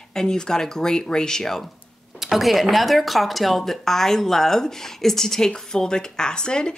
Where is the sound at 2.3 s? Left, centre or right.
Centre.